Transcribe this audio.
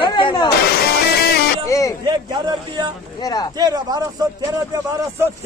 एक 11 रुपया, 13, 1213 रुपया, 1200।